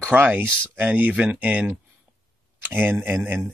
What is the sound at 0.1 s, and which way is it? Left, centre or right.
Speech, right.